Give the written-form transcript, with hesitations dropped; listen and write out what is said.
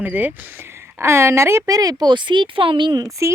நிறைய பேர் இப்போது சீட் ஃபார்மிங்.